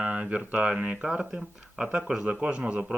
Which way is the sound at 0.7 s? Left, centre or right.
Centre.